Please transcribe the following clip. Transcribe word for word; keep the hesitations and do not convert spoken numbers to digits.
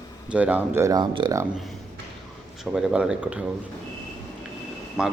জয় রাম, জয় রাম, জয় রাম। সবাই ভালো রেখো ঠাকুর। মা।